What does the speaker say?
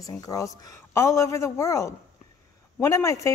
And girls all over the world. One of my favorite.